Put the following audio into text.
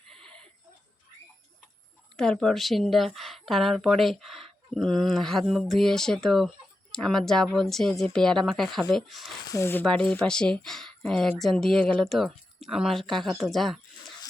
তারপর সিনটা টানার পরে হাত মুখ ধুয়ে এসে তো আমার যা বলছে যে পেয়ারা মাখা খাবে, এই যে বাড়ির পাশে একজন দিয়ে গেল তো আমার কাকা তো যা।